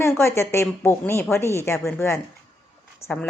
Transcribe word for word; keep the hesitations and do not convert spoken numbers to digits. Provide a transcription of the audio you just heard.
นึงก็จะเต็มปุกนี่พอดีจ้ะเพื่อนๆสำหรับ